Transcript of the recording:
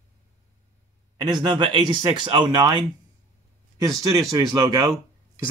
And here's number 8609. Here's the Studio Series logo. Here's